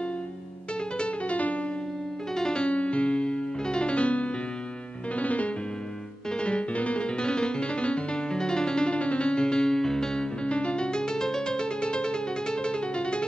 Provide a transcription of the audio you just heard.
(no speech)